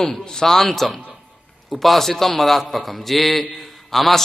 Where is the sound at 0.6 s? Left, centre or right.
Centre.